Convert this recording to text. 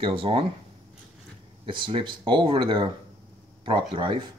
Goes on. It slips over the prop drive.